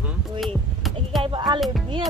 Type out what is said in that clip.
Wi. E ki kay ale byen.